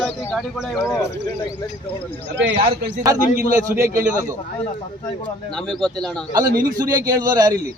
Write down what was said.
ಅಬ್ಬೆ, ಯಾರು ಕಳ್ಸಿದಾರೆ ನಿಮ್ಗೆ ಇಲ್ಲೇ ಸುರಿಯಕ್ಕೆ ಕೇಳಿರೋದು? ನಮಗೆ ಗೊತ್ತಿಲ್ಲ ಅಣ್ಣ. ಅಲ್ಲ, ನಿನಗೆ ಸುರಿಯಕ್ಕೆ ಹೇಳಿದವ್ರು ಯಾರಿಲ್ಲಿ?